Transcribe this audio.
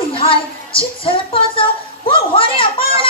厉害，七彩宝座，我有花了巴。